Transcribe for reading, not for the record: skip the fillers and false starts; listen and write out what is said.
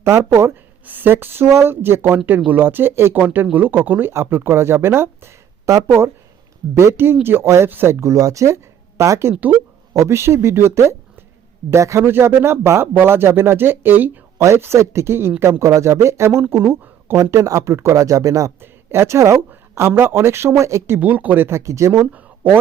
তারপর সেক্সুয়াল যে কন্টেন্টগুলো আছে এই কন্টেন্টগুলো কখনোই আপলোড করা যাবে না। তারপর বেটিং যে ওয়েবসাইটগুলো আছে তা কিন্তু অবশ্যই ভিডিওতে দেখানো যাবে না বা বলা যাবে না যে এই ওয়েবসাইট থেকে ইনকাম করা যাবে, এমন কোনো কন্টেন্ট আপলোড করা যাবে না। এছাড়াও আমরা অনেক সময় একটি ভুল করে থাকি, যেমন।